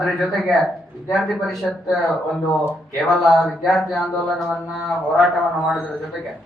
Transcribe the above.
ಅದ್ರ ಜೊತೆಗೆ ವಿದ್ಯಾರ್ಥಿ ಪರಿಷತ್ ಒಂದು ಕೇವಲ ವಿದ್ಯಾರ್ಥಿ ಆಂದೋಲನವನ್ನ ಹೋರಾಟವನ್ನ ಮಾಡೋದ್ರ ಜೊತೆಗೆ.